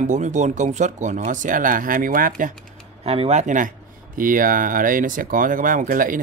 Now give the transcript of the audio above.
40V, công suất của nó sẽ là 20W nhá. 20W như này. Thì ở đây nó sẽ có cho các bác một cái lẫy này.